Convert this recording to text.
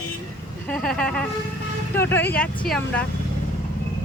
টোটোয় যাচ্ছি আমরা।